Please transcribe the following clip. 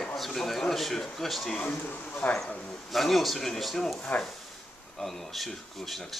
それなりの修復はしている。何をするにしても、修復をしなくちゃ。